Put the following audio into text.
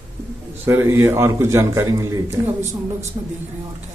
Sir, ये और कुछ जानकारी मिली है क्या? अभी हम लोग इसमें देख रहे हैं और क्या।